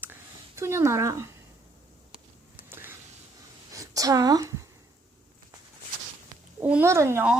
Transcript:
소녀나라. 자, 오늘은요.